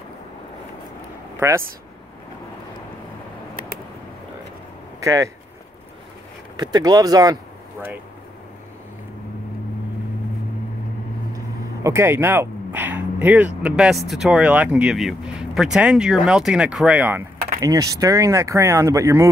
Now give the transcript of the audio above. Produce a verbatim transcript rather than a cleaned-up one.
Press. Okay. Put the gloves on. Right. Okay, now, here's the best tutorial I can give you. Pretend you're melting a crayon and you're stirring that crayon, but you're moving.